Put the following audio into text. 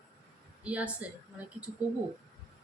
ই আছে, মানে কিছু কবু?